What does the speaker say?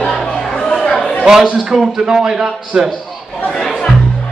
Right, this is called Denied Access.